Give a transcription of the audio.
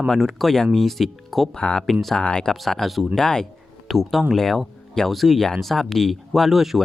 มนุษย์ก็ยังมีสิทธิ์คบหาเป็นสหายกับสัตว์อสูรได้ ถูกต้องแล้ว เหยาซื่อหยานทราบดีว่าลั่วฉวน